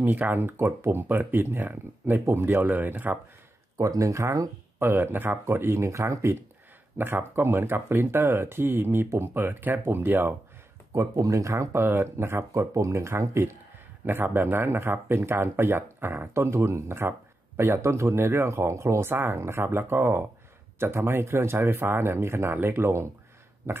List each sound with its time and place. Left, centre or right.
0.0 s speech: right
3.7 s speech: right
4.7 s speech: right
5.9 s speech: right
7.0 s speech: right
11.0 s speech: right
11.7 s speech: right
14.0 s speech: right
16.3 s speech: right